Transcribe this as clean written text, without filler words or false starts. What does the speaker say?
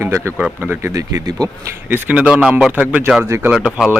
কিন্তু এক এক করে আপনাদেরকে দেখিয়ে দিব। স্ক্রিনে দেওয়া নাম্বার থাকবে, যার যে কালারটা ভালো।